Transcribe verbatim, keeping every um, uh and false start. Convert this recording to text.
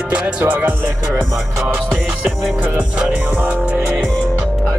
Dead, so I got liquor in my cup. Stay sipping 'cause I'm trying to heal my pain. I